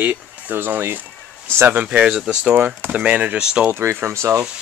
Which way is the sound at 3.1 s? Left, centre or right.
Right.